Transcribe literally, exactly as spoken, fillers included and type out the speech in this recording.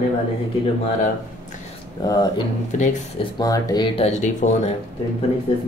वाले हैं कि जो हमारा Infinix Smart eight H D phone है, तो इन्फिनिक्स।